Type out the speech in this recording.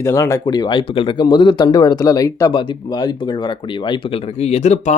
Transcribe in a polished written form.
இதெல்லாம் நடக்கக்கூடிய வாய்ப்புகள் இருக்குது. முதுகு தண்டுவடத்தில் லைட்டாக பாதிப்புகள் வரக்கூடிய வாய்ப்புகள் இருக்குது.